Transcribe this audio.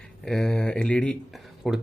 LED.